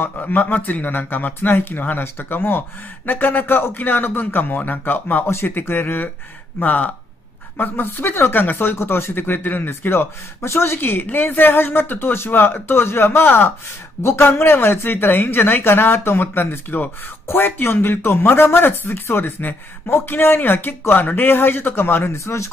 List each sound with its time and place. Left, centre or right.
0.2 s speech: left
22.2 s speech: left